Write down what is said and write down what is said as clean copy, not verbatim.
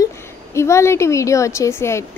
ఇవాళటి video వచ్చేసి అయితే